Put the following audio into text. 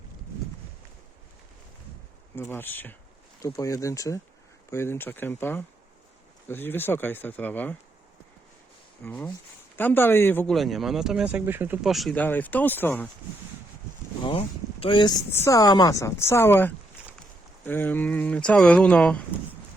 Zobaczcie, tu pojedyncza kępa. Dosyć wysoka jest ta trawa. No. Tam dalej jej w ogóle nie ma. Natomiast jakbyśmy tu poszli dalej w tą stronę, no, to jest cała masa, całe runo.